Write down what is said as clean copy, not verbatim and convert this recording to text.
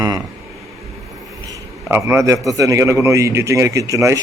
আপনারা দেখতেছেন এখানে কোনো এডিটিংয়ের কিচ্ছু নাই।